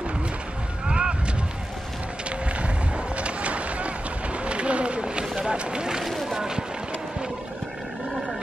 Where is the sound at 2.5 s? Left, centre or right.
Right.